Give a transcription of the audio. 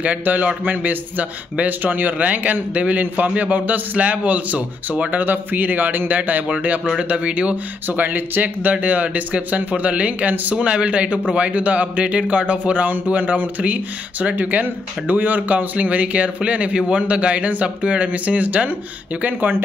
Get the allotment based on your rank, and they will inform you about the slab also. So what are the fee regarding that, I have already uploaded the video, so kindly check the description for the link, and soon I will try to provide you the updated cutoff for round 2 and round 3 so that you can do your counseling very carefully. And if you want the guidance up to your admission is done, you can contact.